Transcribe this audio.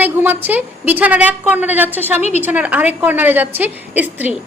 ঘুমাচ্ছে, বিছানার এক কর্নারে যাচ্ছে স্বামী, বিছানার আরেক কর্নারে যাচ্ছে স্ত্রী।